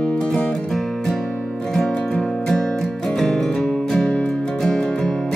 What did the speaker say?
(no speech)